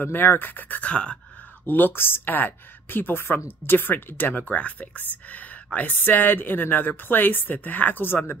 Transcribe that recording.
America looks at people from different demographics. I said in another place that the hackles on the